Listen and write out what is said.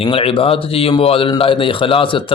നിങ്ങൾ ഇബാദത്ത് ചെയ്യുമ്പോൾ അതിലുണ്ടായിരുന്ന ഇഖ്ലാസ് എത്ര